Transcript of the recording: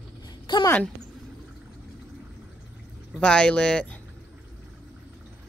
Come on. Violet.